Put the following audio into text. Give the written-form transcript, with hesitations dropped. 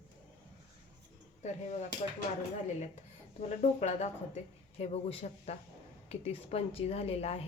तर हे बघा, कट मारून झालेले आहेत. तुम्हाला ढोकळा दाखवते. हे बघू शकता किती स्पंची झालेला आहे.